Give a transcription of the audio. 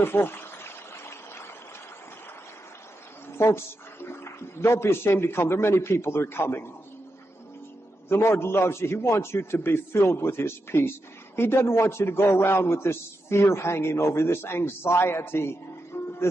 Wonderful. Folks, don't be ashamed to come. There are many people that are coming. The Lord loves you. He wants you to be filled with His peace. He doesn't want you to go around with this fear hanging over you, this anxiety.